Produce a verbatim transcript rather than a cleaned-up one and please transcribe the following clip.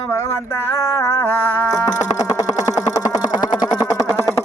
భగవంతా.